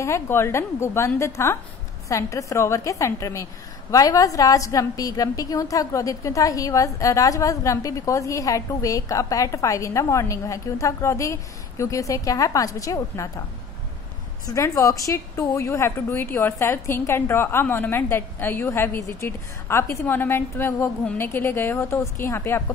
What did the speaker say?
है? गोल्डन गुंबद था सेंटर, सरोवर के सेंटर में। Why was Raj grumpy? Grumpy क्यों था, क्रोधित क्यों था? Raj was grumpy because he had to wake up at 5 in the morning. क्यों था क्रोधित? क्योंकि उसे क्या है, 5 बजे उठना था। Student, worksheet 2, you have to do it yourself. Think and draw a monument that you have visited. आप किसी मोन्यूमेंट में वो घूमने के लिए गए हो तो उसकी यहाँ पे आपको।